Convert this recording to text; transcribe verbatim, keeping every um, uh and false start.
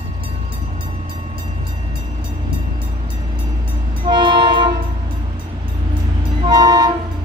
(no speech)